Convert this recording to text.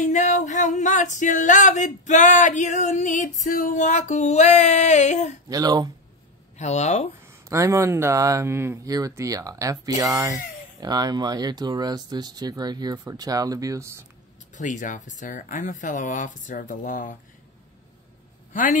Know how much you love it, but you need to walk away. Hello. Hello? I'm here with the FBI, and I'm here to arrest this chick right here for child abuse. Please, officer. I'm a fellow officer of the law. Honey.